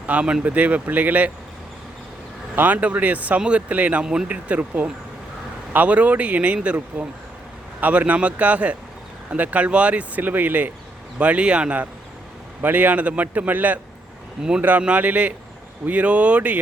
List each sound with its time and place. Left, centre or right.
0.0 s speech: right
2.6 s speech: right
4.0 s speech: centre
4.3 s speech: right